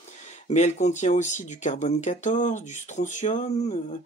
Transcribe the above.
Mais elle contient aussi du carbone 14, du strontium,